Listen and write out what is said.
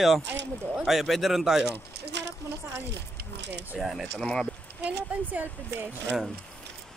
Ayaw mo doon? Ay, pwede rin tayo. Harap mo na sa kanila, mga beshi. Ayan, ito na mga Kaya natin selfie, beshi. Ayan.